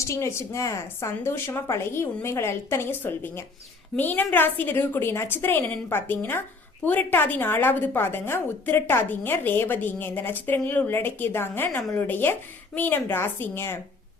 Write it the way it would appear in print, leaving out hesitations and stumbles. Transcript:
வச்சுக்கோங்க, சந்தோஷமா பழகி உண்மைகள் அத்தனையும் சொல்வீங்க. மீனம் ராசியில் இருக்கக்கூடிய நட்சத்திரம் என்னன்னு பார்த்தீங்கன்னா பூரட்டாதி 4வது பாதங்க, உத்திரட்டாதிங்க, ரேவதிங்க. இந்த நட்சத்திரங்களில் உள்ளடக்கியதாங்க நம்மளுடைய மீனம் ராசிங்க.